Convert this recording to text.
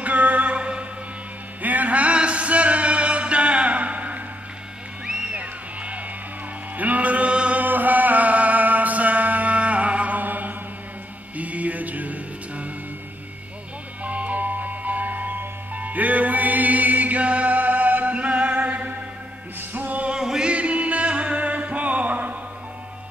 Girl, and I settled down in a little house out on the edge of town. Yeah, we got married and swore we'd never part.